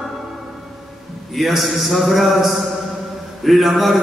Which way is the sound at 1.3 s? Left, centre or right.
Centre.